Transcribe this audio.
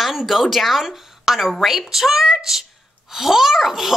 Go down on a rape charge? Horrible.